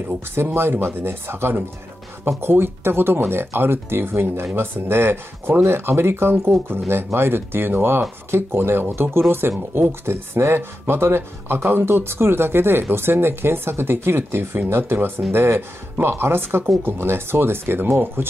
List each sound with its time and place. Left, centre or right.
0.6 s speech: right